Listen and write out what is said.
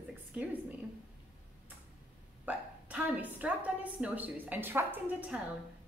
Excuse me. But Tommy strapped on his snowshoes and trucked into town.